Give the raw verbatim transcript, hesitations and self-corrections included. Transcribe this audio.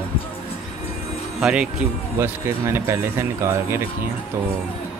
हर एक की worst case मैंने पहले से निकाल के रखी हैं। तो।